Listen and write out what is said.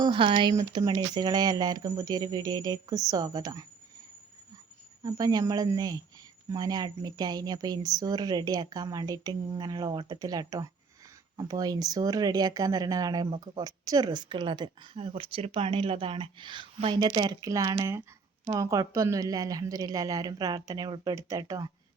Hi മുത്തുമണീസുകളെ, എല്ലാവർക്കും പുതിയൊരു വീഡിയോയിലേക്ക് സ്വാഗതം. അപ്പം നമ്മളിന്നേ മോനെ അഡ്മിറ്റായിനി. അപ്പോൾ ഇൻഷൂർ റെഡിയാക്കാൻ വേണ്ടിയിട്ട് ഇങ്ങനെയുള്ള ഓട്ടത്തിലാട്ടോ. അപ്പോൾ ഇൻഷൂർ റെഡിയാക്കാന്ന് പറയുന്നതാണ് നമുക്ക് കുറച്ച് റിസ്ക് ഉള്ളത്, അത് കുറച്ചൊരു പണിയുള്ളതാണ്. അപ്പോൾ അതിന്റെ തിരക്കിലാണ്. കുഴപ്പമൊന്നുമില്ല, അൽഹംദുലില്ലാ. എല്ലാവരും പ്രാർത്ഥന ഉൾപ്പെടുത്തട്ടോ.